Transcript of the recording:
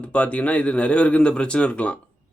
பார்த்தீங்கன்னா, இது நிறைய பேருக்கு இந்த பிரச்சனை இருக்கலாம்.